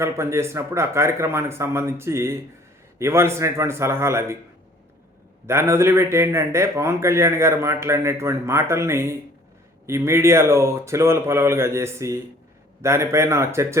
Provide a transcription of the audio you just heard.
సంకల్పం చేసినప్పుడు ఆ కార్యక్రమానికి సంబంధించి ఇవ్వాల్సినటువంటి సలహాలు అవి. దాన్ని వదిలిపెట్టి ఏంటంటే పవన్ కళ్యాణ్ గారు మాట్లాడినటువంటి మాటల్ని ఈ మీడియాలో చిలువలు పలవలుగా చేసి దానిపైన చర్చ.